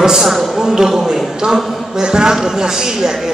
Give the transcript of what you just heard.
Passato un documento, peraltro mia figlia che